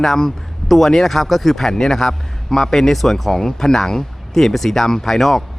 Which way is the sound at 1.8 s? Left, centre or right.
Left.